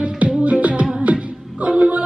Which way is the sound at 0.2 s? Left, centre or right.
Right.